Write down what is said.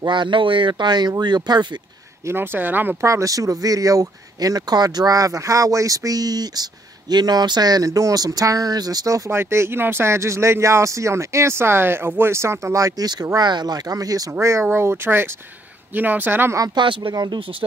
Where I know everything real perfect. You know what I'm saying? I'ma probably shoot a video in the car driving highway speeds, you know what I'm saying, and doing some turns and stuff like that. You know what I'm saying? Just letting y'all see on the inside of what something like this could ride. Like, I'ma hit some railroad tracks. You know what I'm saying? I'm possibly gonna do some stuff.